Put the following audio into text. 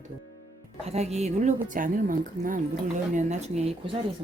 바닥이 눌러붙지 않을 만큼만 물을 넣으면 나중에 이 고사리에서.